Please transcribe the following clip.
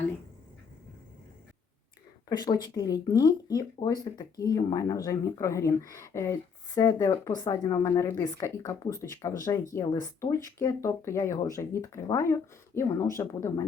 Пройшло 4 дні, і ось такий у мене вже мікрогрін. Це, де посаджена в мене редиска і капусточка, вже є листочки, тобто я його вже відкриваю, і воно вже буде в мене.